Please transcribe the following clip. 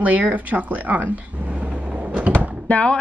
Layer of chocolate on. Now